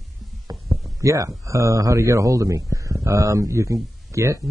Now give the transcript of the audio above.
Yeah, how do you get a hold of me? You can get